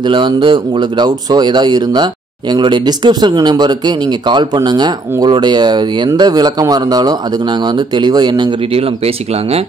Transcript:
இதில் வந்து உங்களுக்கு டவுட்ஸோ ஏதாவது இருந்தால் எங்களுடைய டிஸ்கிரிப்ஷன் நம்பருக்கு நீங்கள் கால் பண்ணுங்கள். உங்களுடைய எந்த விளக்கமாக இருந்தாலும் அதுக்கு நாங்கள் வந்து தெளிவாக என்னங்கிற டீட்டெயில் நம்ம பேசிக்கலாங்க.